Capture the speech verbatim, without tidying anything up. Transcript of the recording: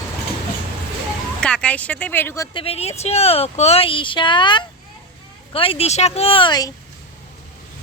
কাকাইয়ের সাথে বেরু করতে বেরিয়েছো? কই ঈশা, কই দিশা, কই?